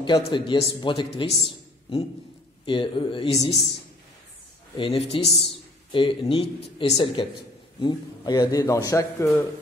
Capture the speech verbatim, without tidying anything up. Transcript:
Quatre déesses protectrices, et, euh, Isis, et Nephthys, et Nit et Selket. Regardez, dans chaque